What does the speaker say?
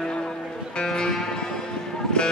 (no speech)